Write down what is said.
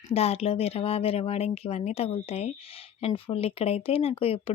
దారిలో విరవాడ ఇంక ఇవన్నీ తగులుతాయి. అండ్ ఫుల్ ఇక్కడైతే నాకు ఎప్పుడు.